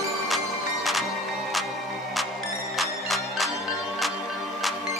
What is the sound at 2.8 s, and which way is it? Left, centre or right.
Music, centre.